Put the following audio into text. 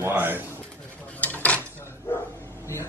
Why?